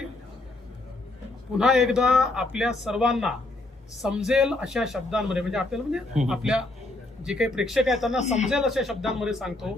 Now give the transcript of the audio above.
पुन्हा एकदा आपल्या सर्वांना समजेल अशा शब्दांमध्ये, म्हणजे आपल्याला, म्हणजे आपल्या जे काही प्रेक्षक आहेत त्यांना समजेल अशा शब्दांमध्ये सांगतो.